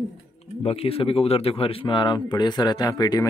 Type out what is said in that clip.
बाकी सभी कबूतर देखो यार इसमें आराम बढ़िया से रहते हैं पेटी में।